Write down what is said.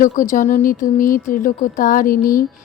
ত্রিলোকজননী তুমি ত্রিলোকতারিণী।